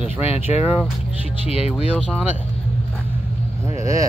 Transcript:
This Ranchero GTA wheels on it. Look at that.